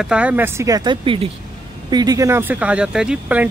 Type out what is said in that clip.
कहता है, मैसी कहता है पीडी, पीडी के नाम से कहा जाता है जी।